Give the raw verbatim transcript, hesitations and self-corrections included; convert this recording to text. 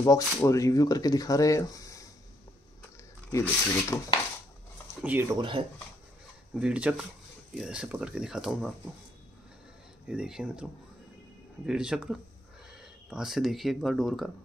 Box और review करके दिखा रहे हैं। ये देखिए मित्रों, ये डोर है वीर चक्र। ये ऐसे पकड़ के दिखाता हूँ मैं आपको। ये देखिए मित्रों, वीर चक्र, पास से देखिए एक बार डोर का।